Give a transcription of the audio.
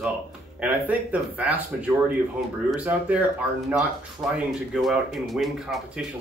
And I think the vast majority of homebrewers out there are not trying to go out and win competitions.